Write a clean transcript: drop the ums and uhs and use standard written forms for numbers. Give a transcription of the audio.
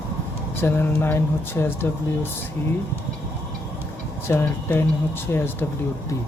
Channel 9 হচ্ছে SWC, channel 10 হচ্ছে SWD।